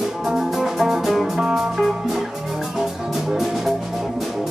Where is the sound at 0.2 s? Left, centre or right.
Centre.